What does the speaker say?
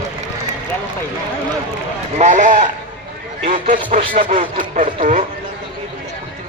मला एकच प्रश्न पडतो.